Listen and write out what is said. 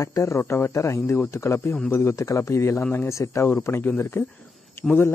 Tractor, rotavator, 5 கொத்து கலப்பை, 9 கொத்து கலப்பை இது எல்லாம் தாங்க செட்டாக விற்பனைக்கு வந்திருக்கு. முதல்ல.